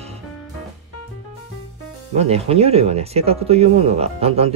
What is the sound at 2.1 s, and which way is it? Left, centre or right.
Speech, centre.